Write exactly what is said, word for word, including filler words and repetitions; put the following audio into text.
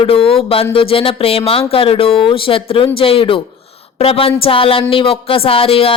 బంధుజన ప్రేమాంకరుడు, శత్రుంజయుడు. ప్రపంచాలన్నీ ఒక్కసారిగా.